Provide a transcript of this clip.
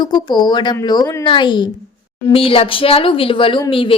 పోవడంలో ఉన్నాయి. మీ లక్ష్యాలు, విలువలు మీ.